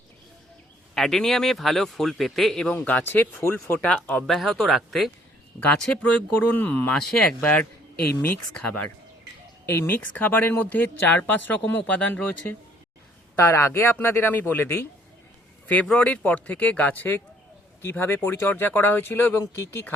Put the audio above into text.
অ্যাডেনিয়ামে ভালো ফুল পেতে এবং গাছে ফুল ফোটা অব্যাহত রাখতে গাছে প্রয়োগ করুন মাসে একবার এই মিক্স খাবার। এই মিক্স খাবারের মধ্যে 4-5 রকম উপাদান রয়েছে। তার আগে আপনাদের আমি বলে দিই, ফেব্রুয়ারির পর থেকে গাছে কিভাবে পরিচর্যা করা হয়েছিল এবং কি কি।